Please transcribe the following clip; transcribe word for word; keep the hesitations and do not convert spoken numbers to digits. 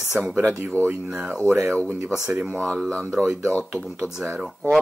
Sistema operativo in Oreo, quindi passeremo all'Android otto punto zero. Ho.